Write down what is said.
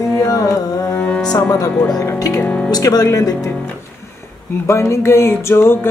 सामाधा code आएगा, ठीक है। उसके बाद अगले लाइन देखते हैं। बन गई जो।